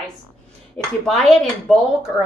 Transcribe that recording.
If you buy it in bulk or